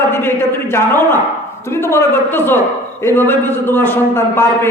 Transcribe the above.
দিবে এটা তুমি জানো না। তুমি তো মনে করতেছো এইভাবে বুঝে তোমার সন্তান পারবে।